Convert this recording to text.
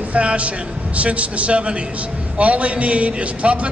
Fashion since the 70s. All they need is puppets.